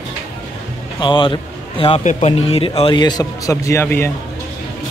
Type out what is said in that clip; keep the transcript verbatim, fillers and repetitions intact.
और यहाँ पे पनीर और ये सब सब्जियाँ भी हैं।